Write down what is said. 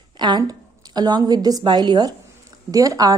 And along with this bilayer, there are